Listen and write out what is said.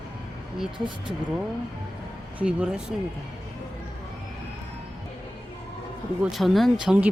이 토스트기로 구입을 했습니다. 그리고 저는 전기